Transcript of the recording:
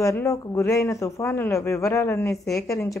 త్వరలో గురైన తుఫానుల వివరాలన్నీ సేకరించి.